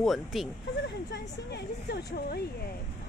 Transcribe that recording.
稳定。他真的很专心哎，就是只有球而已哎。